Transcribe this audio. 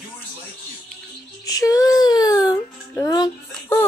True.